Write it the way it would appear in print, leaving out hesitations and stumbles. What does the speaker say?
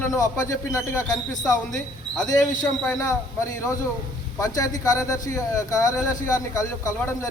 అప్పజెప్పినట్టుగా కనిపిస్తూ ఉంది. అదే విషయం పైన మరి ఈరోజు పంచాయతీ కార్యదర్శి గారిని కలవడం జరిగింది.